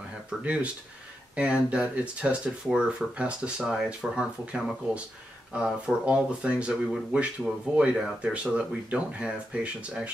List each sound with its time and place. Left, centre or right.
0.4 s speech: centre